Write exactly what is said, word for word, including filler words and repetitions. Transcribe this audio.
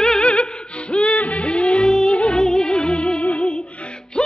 Живую.